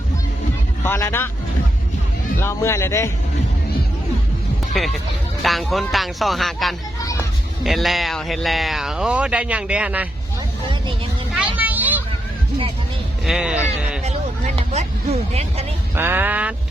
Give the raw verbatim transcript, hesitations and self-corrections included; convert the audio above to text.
พอแล้วเนาะ เราเมื่อยเลยเด้ ต่างคนต่างซ่อหากัน เห็นแล้วเห็นแล้ว โอ้ได้ยังเด้ฮะนะ ได้ไหม ได้เท่านี้ เออเออ แต่ลูกเงินนะเบิดเลี้ยงเท่านี้ ปาด